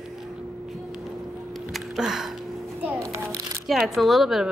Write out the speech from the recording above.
There we go. Yeah, it's a little bit of